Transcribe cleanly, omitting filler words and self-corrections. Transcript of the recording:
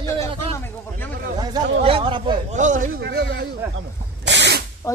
Ahora pues, yo les ayudo, yo les ayudo. Vamos.